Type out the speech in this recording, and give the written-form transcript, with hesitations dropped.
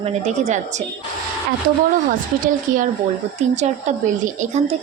মানে দেখে যাচ্ছে। এত বড় হসপিটাল কি আর বলবো, 3-4টা বিল্ডিং। এখান থেকে।